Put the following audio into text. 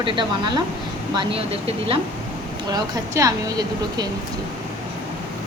এটা বানালাম, বানিয়ে ওদেরকে দিলাম, ওরাও খাচ্ছে, আমিও যে দুটো খেয়ে নিচ্ছি।